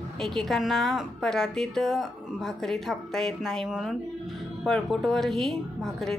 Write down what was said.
एकेकांना परातीत भाकरी थापता येत नाही म्हणून पळपुटवरही भाकरी.